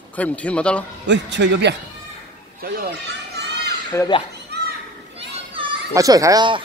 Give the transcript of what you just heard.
佢唔斷咪得咯。喂，去咗邊啊？走咗啦。去咗邊啊？係出嚟睇啊！